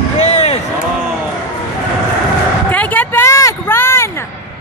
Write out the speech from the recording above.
Yes. Okay, get back! Run!